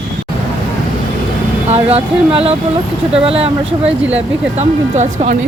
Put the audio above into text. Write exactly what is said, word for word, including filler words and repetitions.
আর রথের মেলা উপলক্ষে ছোটোবেলায় আমরা সবাই জিলাপি খেতাম, কিন্তু আজকে অনেক।